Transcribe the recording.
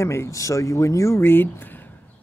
Image. So when you read